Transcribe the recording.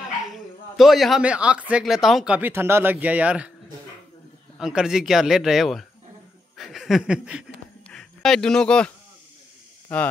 तो यहाँ मैं आग सेक लेता हूँ, काफी ठंडा लग गया यार। अंकल जी क्या लेट रहे हो? दोनों को। हाँ।